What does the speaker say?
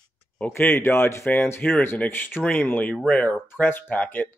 Okay, Dodge fans, here is an extremely rare press packet.